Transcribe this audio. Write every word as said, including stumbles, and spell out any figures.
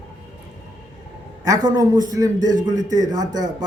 এখনও মুসলিম দেশগুলিতে রাত।